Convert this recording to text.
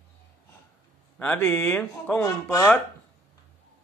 Nadine, kok ngumpet?